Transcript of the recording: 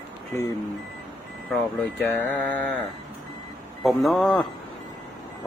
คลื่นรอบเลยจ้า ผมเนาะ